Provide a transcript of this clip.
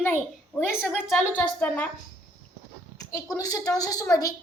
नाही. व हे सगळं चालूच असताना 1964मध्ये.